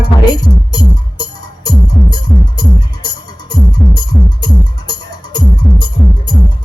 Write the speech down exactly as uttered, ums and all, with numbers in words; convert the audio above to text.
Waghmare.